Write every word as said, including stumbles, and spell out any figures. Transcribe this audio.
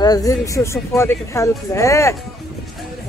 زيد نمشيو نشوفوا هذيك الحانوت معاه.